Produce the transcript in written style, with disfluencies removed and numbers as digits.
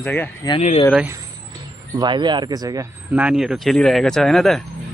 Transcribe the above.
क्या यहाँनिर हेर है, भाइबै अर्कै छ क्या, नानीहरू खेलिरहेको छ होइन त।